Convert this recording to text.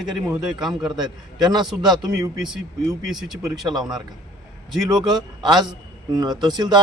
अधिकारी महोदय काम करतायत, त्यांना सुद्धा तुम्ही UPSCची परीक्षा लावणार का? जी लोक आज तहसीलदार.